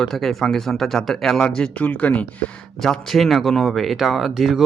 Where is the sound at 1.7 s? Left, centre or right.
Left.